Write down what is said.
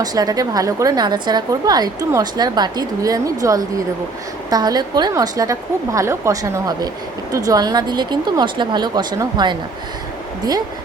মশলাটাকে ভালো করে নাড়াচাড়া করব আর একটু মশলার বাটি ধুয়ে আমি জল দিয়ে দেবো, তাহলে করে মশলাটা খুব ভালো কষানো হবে। একটু জল না দিলে কিন্তু মশলা ভালো কষানো হয় না। দিয়ে।